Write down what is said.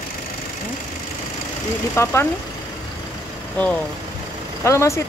Di papan nih. Oh. Kalau masih